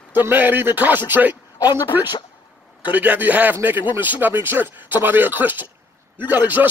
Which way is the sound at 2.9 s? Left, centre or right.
Centre.